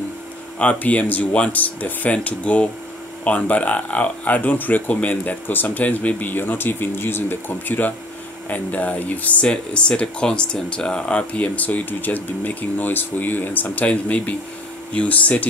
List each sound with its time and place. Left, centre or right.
0.6 s speech: left